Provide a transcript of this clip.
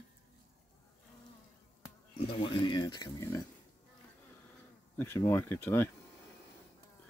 I don't want any ants coming in there. Actually more active today.